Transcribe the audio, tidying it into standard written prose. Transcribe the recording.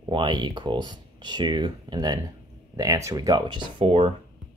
Y equals 2, and then the answer we got, which is 4.